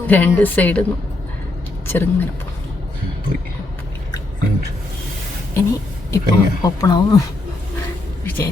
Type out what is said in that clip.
രണ്ട് സൈഡിൽ നിന്നും ചെറുങ്ങനെ പോകും. പോയി. ഇനി ഇപ്പം ഓപ്പൺ ആവും.